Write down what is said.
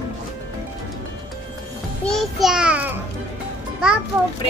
Pizza. Bubble.